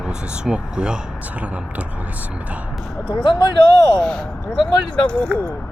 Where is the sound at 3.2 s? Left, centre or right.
Left.